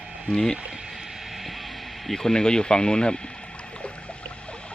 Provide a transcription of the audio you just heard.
นี้ อีกคนหนึ่งก็อยู่ฝั่งนู้นครับ